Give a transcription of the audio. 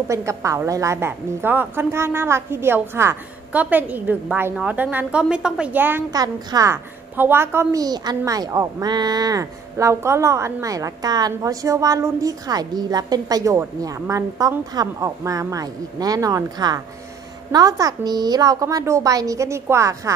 เป็นกระเป๋าลายๆแบบนี้ก็ค่อนข้างน่ารักทีเดียวค่ะ ก็เป็นอีกหนึ่งใบเนาะดังนั้นก็ไม่ต้องไปแย่งกันค่ะ เพราะว่าก็มีอันใหม่ออกมา เราก็รออันใหม่ละกัน เพราะเชื่อว่ารุ่นที่ขายดีและเป็นประโยชน์เนี่ย มันต้องทำออกมาใหม่อีกแน่นอนค่ะ นอกจากนี้เราก็มาดูใบนี้กันดีกว่าค่ะ